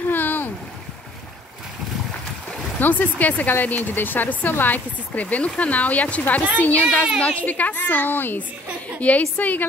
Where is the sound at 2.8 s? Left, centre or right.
Left.